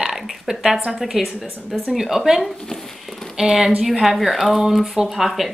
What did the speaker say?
Bag, but that's not the case with this one. This one you open and you have your own full pocket.